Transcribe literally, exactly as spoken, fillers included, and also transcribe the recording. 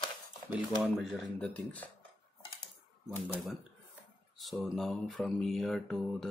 We'll go on measuring the things one by one. So now from here to the